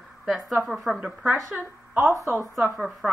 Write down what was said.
that suffer from depression also suffer from